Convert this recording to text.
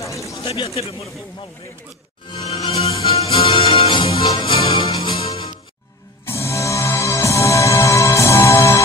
Šta bi ja tebe morao ovu malu bebu?